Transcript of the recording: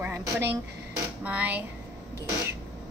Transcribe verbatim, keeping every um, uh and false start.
Where I'm putting my gauge.